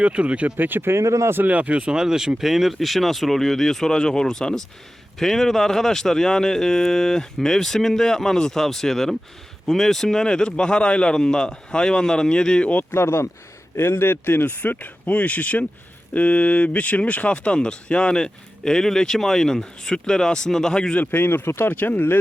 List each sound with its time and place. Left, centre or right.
0.0 s speech: centre; by 1.3 s right
1.5 s speech: right; by 12.8 s centre
12.9 s speech: left; by 20.9 s centre
20.9 s speech: left
21.7 s speech: left